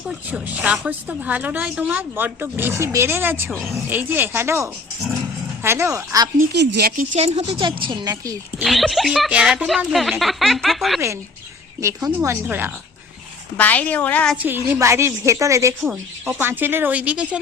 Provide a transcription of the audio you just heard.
করছো? সাহস তো ভালো নয় তোমার, বড্ড বেশি বেড়ে গেছো। এই যে হ্যালো হ্যালো, আপনি কি জ্যাকি চ্যান হতে চাচ্ছেন নাকি? ইট দিয়ে ক্যারাটে মারবেন নাকি কুংফু করবেন? দেখুন বন্ধুরা, বাইরে ওরা আছে, ইনি বাড়ির ভেতরে। দেখুন, ও পাঁচিলের ওই দিকে চলে।